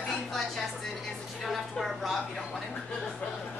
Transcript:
Being flat-chested is that you don't have to wear a bra if you don't want to.